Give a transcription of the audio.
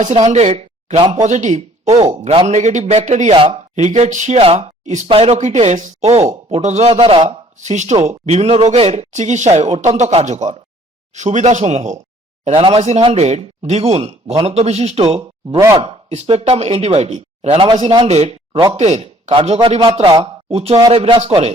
100 gram positive ও gram negative bacteria, Rickettsia, spirochaetes ও protozoa দ্বারা সৃষ্ট বিভিন্ন রোগের চিকিৎসায় অত্যন্ত কার্যকর। সুবিধাসমূহ: রেনামাইসিন 100 দ্বিগুণ ঘনত্ব বিশিষ্ট broad spectrum antibiotic. Renamycin 100 রক্তের কার্যকারী মাত্রা উচ্চ হারে বিরাজ করে।